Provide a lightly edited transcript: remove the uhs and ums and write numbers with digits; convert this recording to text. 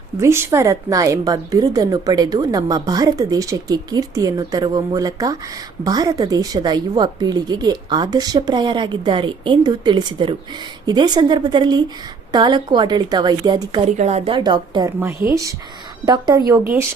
ವಿಶ್ವರತ್ನ ಎಂಬ ಬಿರುದನ್ನು ಪಡೆದು ನಮ್ಮ ಭಾರತ ದೇಶಕ್ಕೆ ಕೀರ್ತಿಯನ್ನು ತರುವ ಮೂಲಕ ಭಾರತ ದೇಶದ ಯುವ ಪೀಳಿಗೆಗೆ ಆದರ್ಶಪ್ರಾಯರಾಗಿದ್ದಾರೆ ಎಂದು ತಿಳಿಸಿದರು. ಇದೇ ಸಂದರ್ಭದಲ್ಲಿ ತಾಲೂಕು ಆಡಳಿತ ವೈದ್ಯಾಧಿಕಾರಿಗಳಾದ ಡಾಕ್ಟರ್ ಮಹೇಶ್, ಡಾಕ್ಟರ್ ಯೋಗೇಶ್.